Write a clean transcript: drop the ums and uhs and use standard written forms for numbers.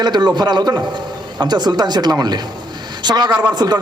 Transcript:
ते लोफर आलं होतं ना आमच्या सुलतान शेटला म्हणले, सगळा कारभार सुलतान.